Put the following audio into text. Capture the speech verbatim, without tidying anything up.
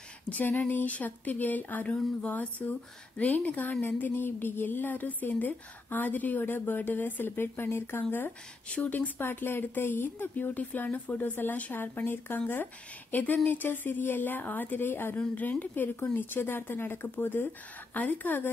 ஜனனி, சக்திவேல், அருண், வாசு, ரேணுகா, நந்தினி இப்படி எல்லாரும் சேர்ந்து ஆதிரையோட பர்த்டேவை செலிப்ரேட் பண்ணியிருக்காங்க. ஷூட்டிங் ஸ்பாட்ல எடுத்த இந்த பியூட்டிஃபுல்லான போட்டோஸ் எல்லாம் ஷேர் பண்ணியிருக்காங்க. எதிர்நீச்சல் சீரியல்ல ஆதிரை, அருண் ரெண்டு பேருக்கும் நிச்சயதார்த்தம் நடக்க போகுது. அதுக்காக.